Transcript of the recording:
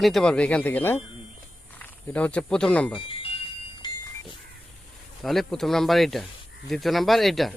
নিতে পারবে এখান থেকে না? এটা হচ্ছে প্রথম নাম্বার। তাহলে প্রথম নাম্বার এটা, দ্বিতীয় নাম্বার এটা।